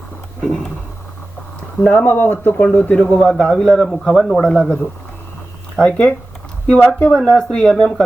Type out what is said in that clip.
ನಾಮವ ಹೊತ್ತುಕೊಂಡು ತಿರುಗುವ ಗಾವಿಲರ ಮುಖವ ನೋಡಲಾಗದು. ಆಯ್ಕೆ. ಈ ವಾಕ್ಯವನ್ನು ಶ್ರೀ ಎಂ.